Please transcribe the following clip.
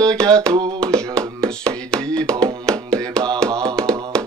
Gâteau, je me suis dit bon débarras.